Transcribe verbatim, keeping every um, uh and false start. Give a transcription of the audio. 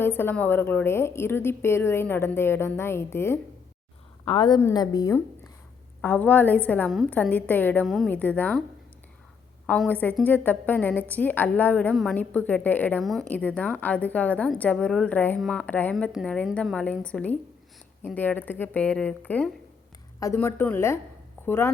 அலைஹிஸ்ஸலாம் அவர்களுடைய இறுதி பேருரை நடந்த இடம்தான் இது. ஆதம் நபியும் ஹவ்வா அலைஹிஸ்ஸலாமும் சந்தித்த இடமும் இதுதான். அவங்க செஞ்ச தப்பை நினச்சி அல்லாவிடம் மன்னிப்பு கேட்ட இடமும் இதுதான். அதுக்காக தான் ஜபலுர் ரஹ்மா, ரஹமத் நிறைந்த மலைன்னு சொல்லி இந்த இடத்துக்கு பேர் இருக்குது. அது மட்டும் இல்லை, குரான்.